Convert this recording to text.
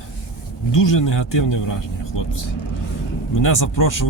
Дуже негативне враження, хлопці. Мене запрошували.